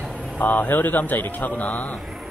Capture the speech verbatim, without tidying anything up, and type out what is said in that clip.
아, 회오리 감자 이렇게 하구나.